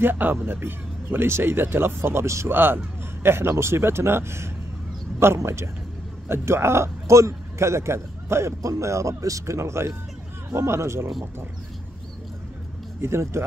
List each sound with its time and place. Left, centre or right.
0.0 s speech: right
2.5 s a man's voice: right
13.0 s speech: right